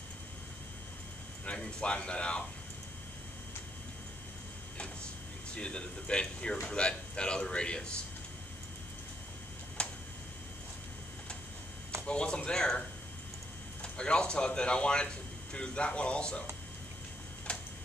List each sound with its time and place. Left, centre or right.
1.4 s a man's voice: left
5.5 s a man's voice: left
9.8 s tick-tock: left
12.1 s a man's voice: left
13.9 s a man's voice: centre
17.5 s tick-tock: left